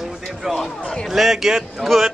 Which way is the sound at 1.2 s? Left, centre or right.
Centre.